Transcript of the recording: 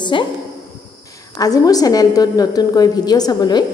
আজি মোৰ চেনেলটোত নতুনকৈ ভিডিঅ' চাবলৈ।